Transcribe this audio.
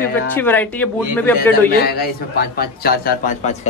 अच्छी वैरायटी है, बूट में भी अपडेट हुई है। आएगा इसमें 5 5 4 4 5 5।